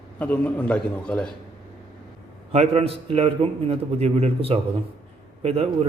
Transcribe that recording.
അതൊന്ന് ഉണ്ടാക്കി നോക്കാം അല്ലേ. ഹായ് ഫ്രണ്ട്സ്, എല്ലാവർക്കും ഇന്നത്തെ പുതിയ വീഡിയോയിലേക്ക് സ്വാഗതം. അപ്പോൾ ഇത്.